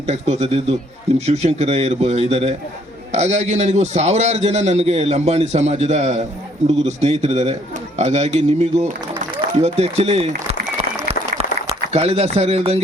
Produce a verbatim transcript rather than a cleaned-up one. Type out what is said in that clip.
Tax ತೋರಿಸೋದಿದ್ದು ನಿಮ್ಮ ಶಿವಶಂಕರ ಇರ್ಬೋ ಇದ್ದಾರೆ. ಹಾಗಾಗಿ ನನಗೂ ಸಾವಿರಾರು ಜನ ನನಗೆ ಲಂಬಾಣಿ ಸಮಾಜದ ಹುಡುಗರು ಸ್ನೇಹಿತರಿದ್ದಾರೆ. ಹಾಗಾಗಿ ನಿಮಗೂ ಇವತ್ತು ಆ್ಯಕ್ಚುಲಿ ಕಾಳಿದಾಸ್ ಸರ್ ಹೇಳ್ದಂಗೆ.